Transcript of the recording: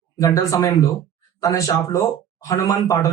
గంటల సమయంలో తన షాప్ లో హనుమాన్ పాటలు.